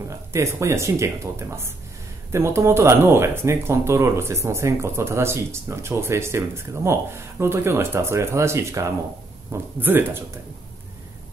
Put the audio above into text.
があって、そこには神経が通ってます。で、もともとは脳がですね、コントロールをしてその仙骨を正しい位置の調整してるんですけども、漏斗胸の人はそれが正しい位置からもうずれた状態。